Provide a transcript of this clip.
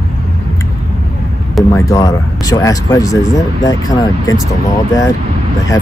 My daughter, she'll ask questions. Isn't that kind of against the law, Dad? To have